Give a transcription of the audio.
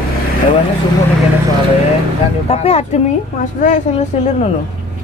Hewannya sumuk ning kene soalnya kan yo. Tapi adem iki, maksudnya silir-silir ngono.